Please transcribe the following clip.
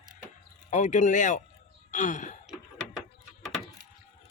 เอาจนแล้ว